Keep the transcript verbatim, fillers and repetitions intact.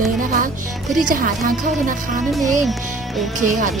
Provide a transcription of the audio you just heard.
เลยนะคะ เพื่อที่จะหาทางเข้าธนาคารนั่นเอง โอเคค่ะ